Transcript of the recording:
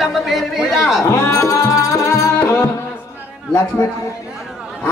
పేరు మీద లక్ష్మి.